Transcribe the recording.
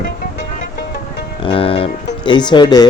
এই সাইডে।